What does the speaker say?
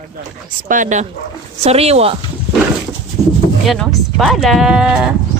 Espada. Sariwa. Yan oh, espada.